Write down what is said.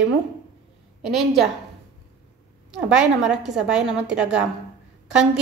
Deemu ineen jaa baay'ee nama rakkisa, baay'ee namatti dhaga'ama. Kan.